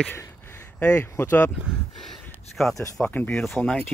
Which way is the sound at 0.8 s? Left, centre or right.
Centre.